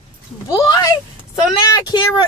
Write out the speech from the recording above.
Boy, so now Kira